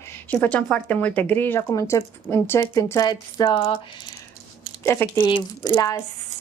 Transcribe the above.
Și îmi făceam foarte multe griji. Acum încep încet, încet să efectiv las.